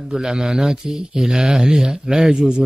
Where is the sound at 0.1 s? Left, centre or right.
Centre.